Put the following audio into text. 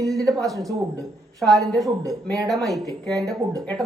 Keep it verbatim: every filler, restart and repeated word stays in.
വില്ലിന്റെ past tense would, ഷാലിന്റെ should, മേടെ might, ക്യാന്റെ could. എട്ട.